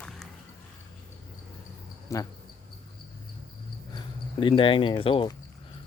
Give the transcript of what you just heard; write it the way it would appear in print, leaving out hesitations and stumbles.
นะ ดินแดงนี่โซ่